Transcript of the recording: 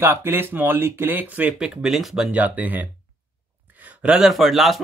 आपके लिए small league के लिए एक सेफ पिक बिलिंग्स बन जाते हैं। Rutherford last.